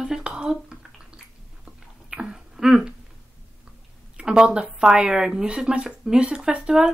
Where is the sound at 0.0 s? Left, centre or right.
Centre.